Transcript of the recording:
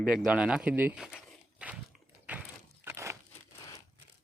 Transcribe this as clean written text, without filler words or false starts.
બે દાણા નાખી દઈ.